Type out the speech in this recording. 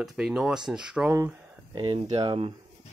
It to be nice and strong, and